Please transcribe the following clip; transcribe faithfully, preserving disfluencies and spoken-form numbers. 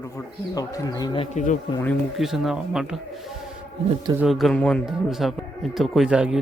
ફટાફટ પહેલાં ઉઠી નહીં નાખી, જો પોણી મૂક્યું છે નાવા માટે. અને તો જો ઘરમાં અંધારું છે, આપણે તો કોઈ જાગ્યું.